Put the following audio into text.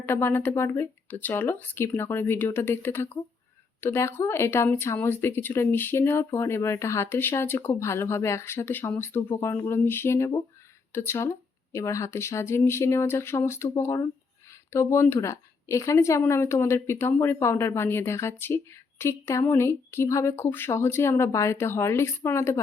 বানাতে পারবে। তো চলো স্কিপ না করে ভিডিওটা দেখতে থাকো। তো দেখো, এটা আমি চামচ দিয়ে কিছুটা মিশিয়ে নেওয়ার পর এবার এটা হাতের সাহায্যে খুব ভালোভাবে একসাথে সমস্ত উপকরণগুলো মিশিয়ে নেব। তো চলো এবার হাতের সাহায্যে মিশিয়ে নেওয়া যাক সমস্ত উপকরণ। তো বন্ধুরা, এখানে যেমন আমি তোমাদের পীতাম্বরী পাউডার বানিয়ে দেখাচ্ছি, ঠিক তেমনই কিভাবে খুব সহজেই আমরা বাড়িতে হরলিক্স বানাতে পারি।